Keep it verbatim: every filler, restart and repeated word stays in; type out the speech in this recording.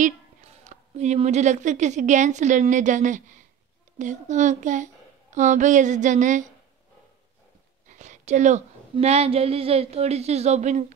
ये मुझे लगता है किसी गैंग से लड़ने जाना है। देखता हूँ क्या है वहाँ पे, कैसे जाना है। चलो मैं जल्दी से थोड़ी सी शॉपिंग।